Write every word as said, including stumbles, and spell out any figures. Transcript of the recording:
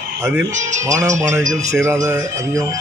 அதில் மாணவ மாணவிகள் சேராத அதிகம்.